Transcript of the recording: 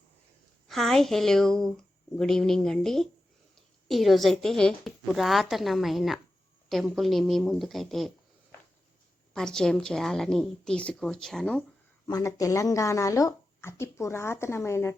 Hi, hello, good evening అండి. ఈరోజైతే పురాతనమైన టెంపుల్ని మీ ముందుకైతే పరిచయం చేయాలని తీసుకువచ్చాను. మన తెలంగాణలో అతి పురాతనమైన.